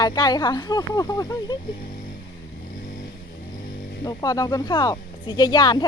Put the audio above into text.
ไก่ค่ะ หนูพ่อน้องต้นข้าวสีจะยานแท้